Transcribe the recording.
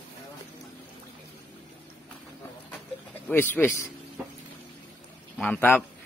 Wis, wis. Mantap.